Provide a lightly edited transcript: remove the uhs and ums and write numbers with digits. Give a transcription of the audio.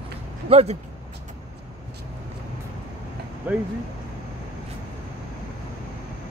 Lazy. Lazy.